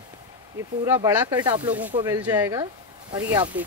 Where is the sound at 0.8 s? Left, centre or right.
Centre.